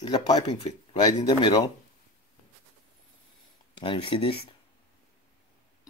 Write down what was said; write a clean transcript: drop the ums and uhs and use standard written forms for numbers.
It's a piping fit right in the middle. And you see this?